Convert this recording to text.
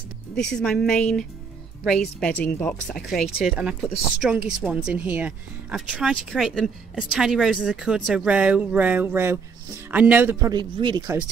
This is my main raised bedding box that I created, and I put the strongest ones in here. I've tried to create them as tidy rows as I could, so row, row, row. I know they're probably really close.